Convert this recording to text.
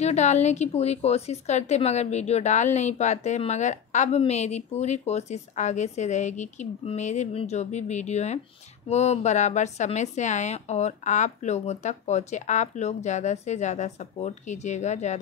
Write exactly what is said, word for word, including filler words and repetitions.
Video डालने की पूरी कोशिश करते मगर वीडियो डाल नहीं पाते, मगर अब मेरी पूरी कोशिश आगे से रहेगी कि मेरे जो भी वीडियो हैं वो बराबर समय से आएँ और आप लोगों तक पहुँचे। आप लोग ज़्यादा से ज़्यादा सपोर्ट कीजिएगा, ज़्यादा।